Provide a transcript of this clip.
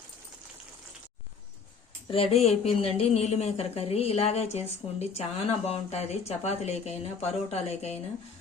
Ready అయిపోయిందండి నీళ్ళు maker curry. ఇలాగే చేసుకోండి, చాలా బాగుంటుంది. చపాతీలేకైనా పరోటాలేకైనా.